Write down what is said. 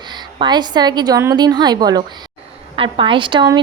পায়েস ছাড়া কি জন্মদিন হয় বলো? আর পায়েসটাও আমি